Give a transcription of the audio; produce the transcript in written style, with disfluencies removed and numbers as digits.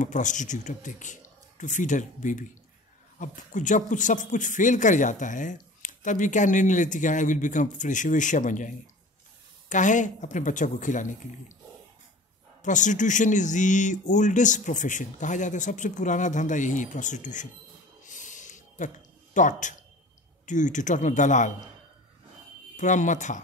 Prostitute. अब देखिए, to feed her baby. अब कुछ जब कुछ सब कुछ फेल कर जाता है तब ये क्या निर्णय लेती है, I will become वेश्या बन जाएंगे। क्या है? अपने बच्चा को खिलाने के लिए। Prostitution is the oldest profession, कहा जाता है सबसे पुराना धंधा यही है prostitution. The taught, taught में दलाल, प्रमथा।